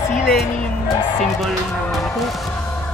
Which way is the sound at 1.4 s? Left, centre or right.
Centre.